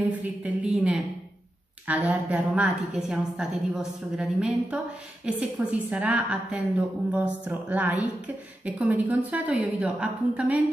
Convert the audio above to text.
Frittelline alle erbe aromatiche siano state di vostro gradimento e se così sarà attendo un vostro like e come di consueto io vi do appuntamento.